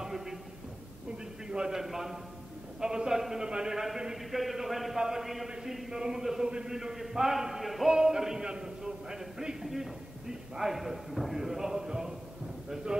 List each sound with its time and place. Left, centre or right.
0.0 s a sound: centre
1.5 s a man's voice: centre
7.9 s a man's voice: centre